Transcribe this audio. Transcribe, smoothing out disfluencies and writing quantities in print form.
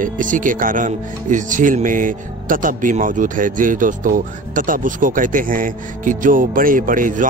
इसी के कारण इस झील में ततब भी मौजूद है। जी दोस्तों, ततब उसको कहते हैं कि जो बड़े बड़े।